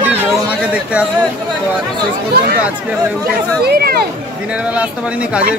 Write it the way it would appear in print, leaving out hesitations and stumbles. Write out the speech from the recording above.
বড় মাকে দেখতে আসবো, তো শেষ পর্যন্ত আজকে হয়ে উঠেছে। দিনের বেলা আসতে পারিনি কাজের।